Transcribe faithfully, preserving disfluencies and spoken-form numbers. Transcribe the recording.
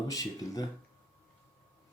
Bu şekilde.